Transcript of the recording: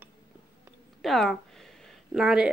Da. N-are.